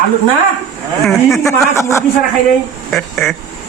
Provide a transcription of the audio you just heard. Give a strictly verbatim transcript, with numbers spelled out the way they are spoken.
আলু না, ডিম, মাছ, মুরগি ছাড়া খাই নাই।